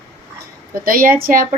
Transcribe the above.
તો તૈયાર છે આપણે.